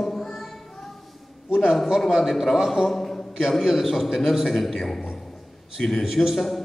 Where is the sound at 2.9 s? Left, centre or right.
Centre.